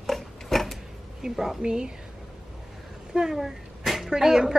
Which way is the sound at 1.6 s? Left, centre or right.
Right.